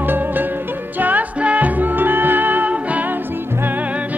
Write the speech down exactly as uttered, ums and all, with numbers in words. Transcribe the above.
Just as long as eternity.